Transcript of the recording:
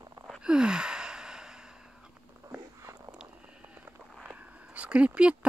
Скрипит.